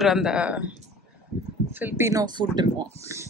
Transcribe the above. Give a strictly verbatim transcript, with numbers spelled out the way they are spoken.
அந்த Filipino food இருக்கும்.